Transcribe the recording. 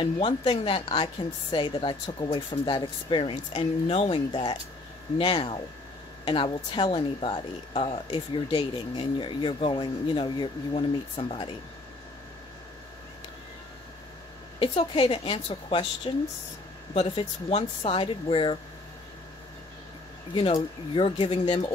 And one thing that I can say that I took away from that experience, and knowing that now, and I will tell anybody, if you're dating and you're going, you know, you want to meet somebody, it's okay to answer questions, but if it's one-sided where, you know, you're giving them